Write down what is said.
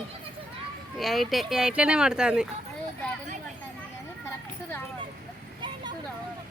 ఎయిట్లోనే పడుతుంది. అదే బయటనే పడుతుంది కానీ కరెక్ట్ రావాలి, కరెక్ట్ రావాలి.